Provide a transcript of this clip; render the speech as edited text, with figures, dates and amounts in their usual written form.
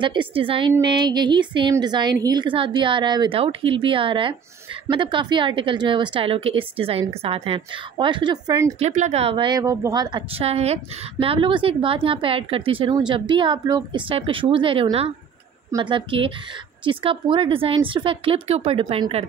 मतलब इस डिज़ाइन में यही same design heal के साथ भी आ रहा है, विदाउट हील भी आ रहा है। मतलब काफ़ी आर्टिकल जो है वो स्टाइलो के इस डिज़ाइन के साथ हैं। और इसका जो फ्रंट क्लिप लगा हुआ है वो बहुत अच्छा है। मैं आप लोगों से एक बात यहाँ पे ऐड करती चलूँ, जब भी आप लोग इस टाइप के शूज़ ले रहे हो ना, मतलब कि जिसका पूरा डिज़ाइन सिर्फ एक क्लिप के ऊपर डिपेंड करता।